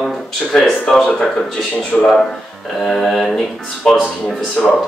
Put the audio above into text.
Przykre jest to, że tak od 10 lat nikt z Polski nie wysyłał.